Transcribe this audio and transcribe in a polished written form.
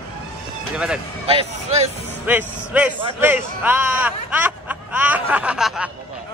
Cepetan. Wes, wes. Wes, wes, wes. Ah. Ah. Ah.